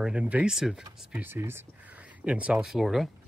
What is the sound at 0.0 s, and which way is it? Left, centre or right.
Speech, centre.